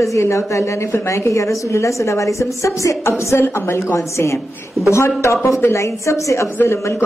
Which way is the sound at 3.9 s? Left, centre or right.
Left.